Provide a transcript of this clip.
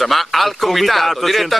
Ma al comitato, direttamente.